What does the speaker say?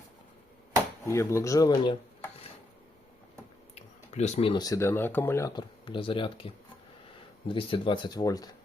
Є блок живлення. Плюс-мінус іде на акумулятор для зарядки. 220 вольт.